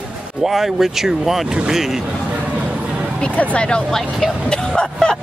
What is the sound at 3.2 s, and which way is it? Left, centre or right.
Speech, left.